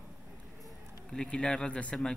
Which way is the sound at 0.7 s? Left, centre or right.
Centre.